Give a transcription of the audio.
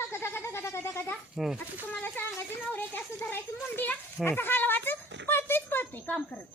गदा गदा गदा गदा गदा. असं तुम्हाला सांगायचं, नवऱ्याचे असं धरायचं मुंडीला, असं हलवायचं, पळतेच पळते काम करत.